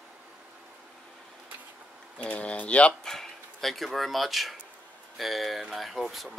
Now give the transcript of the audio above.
And yep, thank you very much. And I hope somebody.